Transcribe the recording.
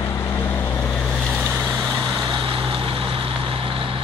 (no speech)